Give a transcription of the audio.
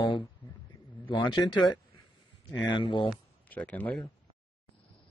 launch into it, and we'll check in later.